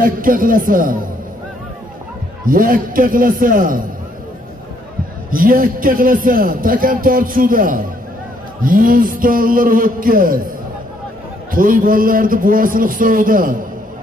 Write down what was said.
Yakka qilasan. Yakka qilasan. Yakka qilasan. Takam tortishuvda $100 ho'kiz. To'y bolalarni buvasini hisobidan.